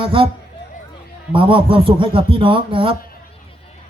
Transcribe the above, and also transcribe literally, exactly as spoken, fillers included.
ครับ มามอบความสุขให้กับพี่น้องนะครับ